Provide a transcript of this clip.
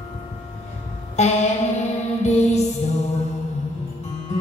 Em đi rồi.